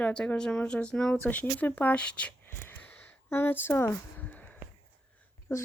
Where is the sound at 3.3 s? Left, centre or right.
Left.